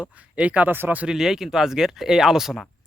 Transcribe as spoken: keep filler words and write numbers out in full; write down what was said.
এই কাদা সরাসরি নিয়েই কিন্তু আজকের এই আলোচনা।